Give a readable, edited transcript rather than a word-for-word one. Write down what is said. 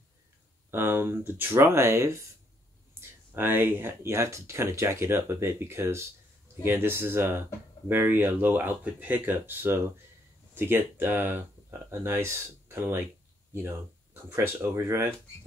The drive, you have to kind of jack it up a bit because, again, this is a very low output pickup. So to get a nice kind of like, you know, compressed overdrive.